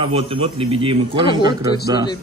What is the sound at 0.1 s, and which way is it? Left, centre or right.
A man's voice, centre.